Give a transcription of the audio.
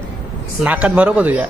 नाकात भरव का तुझ्या?